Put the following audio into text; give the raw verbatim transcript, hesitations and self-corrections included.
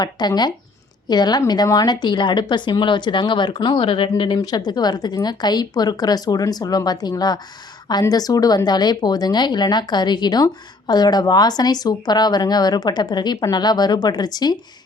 பட்டைங்க. இதெல்லாம் மிதமான தீயில அடுப்பை சிம்மில் வச்சு தாங்க வறுக்கணும். ஒரு ரெண்டு நிமிஷத்துக்கு வறுத்துக்குங்க. கை பொறுக்கிற சூடுன்னு சொல்லுவோம் பார்த்தீங்களா, அந்த சூடு வந்தாலே போதுங்க. இல்லைனா கருகிடும். அதோட வாசனை சூப்பராக வருங்க வறுபட்ட பிறகு. இப்போ நல்லா வறுபட்டுருச்சு.